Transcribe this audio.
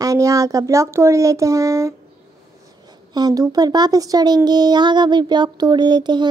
And यहाँ का block तोड़ लेते हैं एंड ऊपर वापस चढ़ेंगे, यहाँ का भी ब्लॉक तोड़ लेते हैं।